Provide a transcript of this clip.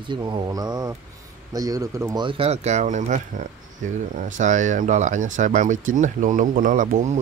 Chiếc đồng hồ nó giữ được cái độ mới khá là cao anh em ha. Giữ được, size em đo lại nha, size 39 này, luôn đúng của nó là 40.